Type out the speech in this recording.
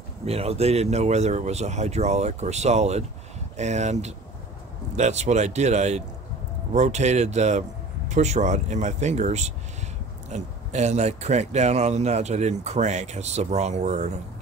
You know, they didn't know whether it was a hydraulic or solid, and that's what I did. I rotated the pushrod in my fingers, and I cranked down on the nuts. I didn't crank, that's the wrong word.